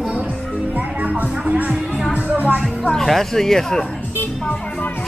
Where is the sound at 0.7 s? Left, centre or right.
Right.